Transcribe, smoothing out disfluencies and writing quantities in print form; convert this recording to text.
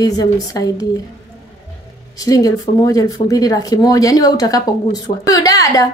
Msaidie shilingi 1000, 2000, 100,000, yani wewe utakapoguswa. Huyu dada.